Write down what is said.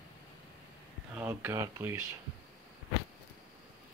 Oh god, please.